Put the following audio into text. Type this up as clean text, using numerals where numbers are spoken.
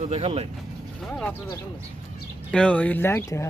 দেখার লাই। হ্যাঁ, রাত্রে দেখার লাই। Oh, you like that?